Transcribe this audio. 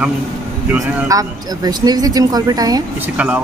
हम जो है, आप वैष्णदेवी से जिम कॉर्बेट आए हैं? इसे कला।